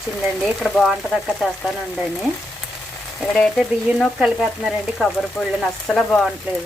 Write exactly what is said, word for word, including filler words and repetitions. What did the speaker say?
వచ్చిందండి. ఇక్కడ బాగుంటుంది అక్క, తెస్తానండి అని. ఇక్కడైతే బియ్యం నూక కలిపేస్తున్నారండి కొబ్బరి పొళ్ళని, అస్సలు బాగుంటలేదు.